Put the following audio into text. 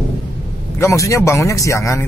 Enggak, maksudnya bangunnya kesiangan.